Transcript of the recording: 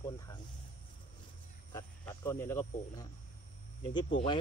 ก้นถัง ตัดก้นเนี่ยแล้วก็ปลูกนะฮะ อย่างที่ปลูกไว้